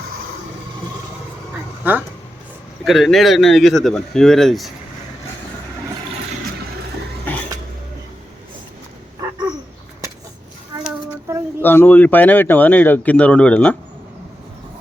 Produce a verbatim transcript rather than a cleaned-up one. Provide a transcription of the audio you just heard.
ఆ? ఇక్కడ నేను నేను గీసద్దే పని ఇవి వేరే తీసి. ఆ, నువ్వు ఈ పైన పెట్టినావు కదా, నేను ఈడ కింద రెండు పెట్టాలనా?